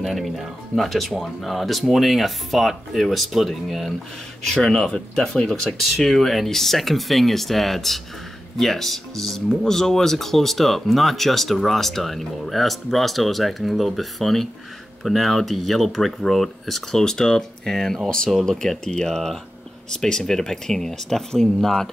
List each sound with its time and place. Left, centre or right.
0.0 s speech: centre
5.8 s speech: centre